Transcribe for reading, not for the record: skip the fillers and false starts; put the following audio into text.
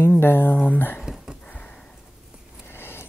Down.